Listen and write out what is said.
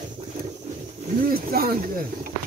མི་གཙང་གི།